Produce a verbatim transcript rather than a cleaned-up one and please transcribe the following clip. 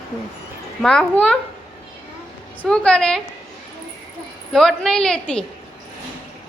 માહુ શું કરે? લોટ નહીં લેતી.